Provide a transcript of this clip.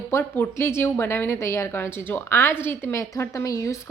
ઉપર પોટલી જેવું બનાવીને તૈયાર કરવાનું છે. જો આ જ રીતે મેથડ તમે યુઝ